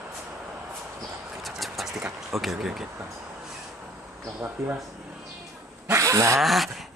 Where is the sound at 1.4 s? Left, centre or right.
Centre.